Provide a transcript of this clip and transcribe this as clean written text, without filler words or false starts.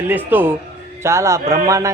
చెల్లిస్తూ చాలా బ్రహ్మాండంగా.